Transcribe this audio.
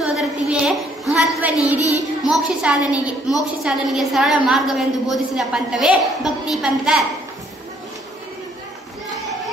ಸೋದರತೆಗೆ ಮಹತ್ವ ನೀಡಿ ಮೋಕ್ಷ ಸಾಧನೆಗೆ ಸರಳ ಮಾರ್ಗವೆಂದು ಬೋಧಿಸಿದ ಪಂಥವೇ ಭಕ್ತಿ ಪಂಥ.